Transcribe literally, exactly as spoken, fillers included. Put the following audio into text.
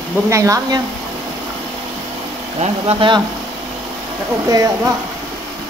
Bơm nhanh lắm nhá. Đấy, các bác thấy không? Rất ok ạ các bác.